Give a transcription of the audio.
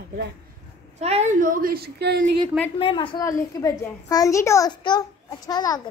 लग रहा है। सारे लोग इसके लिए कमेंट में मसाला लिख के भेजें। हाँ जी दोस्तों, अच्छा लग।